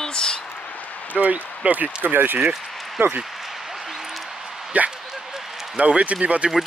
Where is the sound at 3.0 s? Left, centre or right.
Right.